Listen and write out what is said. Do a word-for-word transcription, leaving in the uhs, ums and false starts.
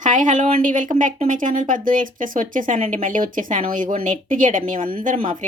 Hi hello అండి, welcome back to my channel Paddu Express. వచ్చేసానండి, మళ్ళీ వచ్చేసాను. ఇదిగో నెట్ జడ మేమందరం మా.